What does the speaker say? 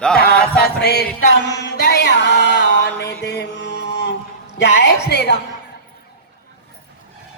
దాసశ్రేష్టం దయానిధిం. Jai Sriram.